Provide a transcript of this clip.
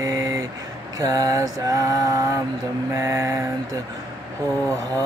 'Cause I'm the man who.